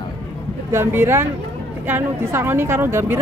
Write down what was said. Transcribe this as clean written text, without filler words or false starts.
Gambiran anu disangoni karo Gambiran.